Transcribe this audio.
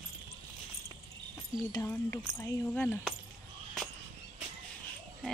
अभी धान रोपाई होगा ना।